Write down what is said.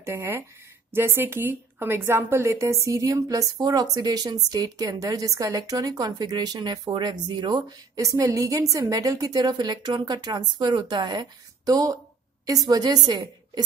हैं। जैसे कि हम एग्जाम्पल लेते हैं cerium +4 oxidation state के अंदर, जिसका इलेक्ट्रॉनिक कॉन्फ़िगरेशन है 4f0। इसमें लिगेंड से मेटल की तरफ इलेक्ट्रॉन का ट्रांसफर होता है, तो इस वजह से